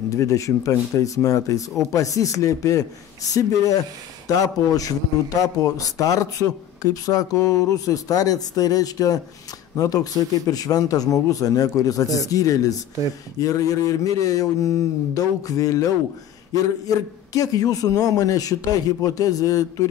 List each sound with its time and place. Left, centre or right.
0.1 s a man's voice: left